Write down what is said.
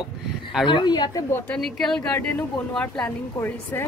আৰু ইয়াতে বটানিকেল গাৰ্ডেনো বনোৱাৰ প্লেনিং কৰিছে।